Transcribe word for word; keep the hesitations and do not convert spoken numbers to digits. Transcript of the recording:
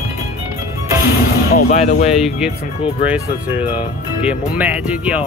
Oh, by the way, you can get some cool bracelets here though. Gamble Magic, yo.